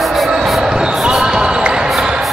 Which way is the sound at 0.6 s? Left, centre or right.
Centre.